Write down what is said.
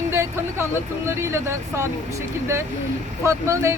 Tanık anlatımlarıyla da sabit bir şekilde Fatma'nın